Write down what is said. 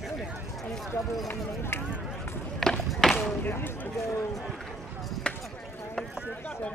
And it's double elimination. So they used to go 5, 6, 7.